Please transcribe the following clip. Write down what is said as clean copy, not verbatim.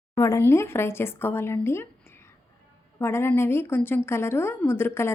వడల్ని fry చేసుకోవాలండి. వడలు అనేవి కొంచెం కలరు ముదురు కలర్.